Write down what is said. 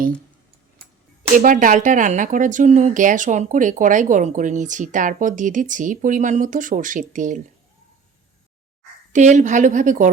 এবার ডালটা রান্না করার জন্য গ্যাস অন করে কড়াই গরম করে নিয়েছি। তারপর দিয়ে দিচ্ছি পরিমাণ মতো সর্ষের তেল। তেল ভালোভাবে গরম।